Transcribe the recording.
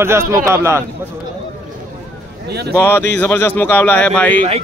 जबरदस्त मुकाबला, बहुत ही जबरदस्त मुकाबला है भाई।